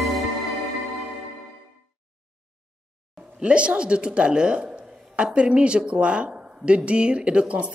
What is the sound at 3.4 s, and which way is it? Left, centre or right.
Speech, right.